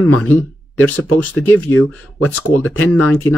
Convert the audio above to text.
Money, they're supposed to give you what's called a 1099.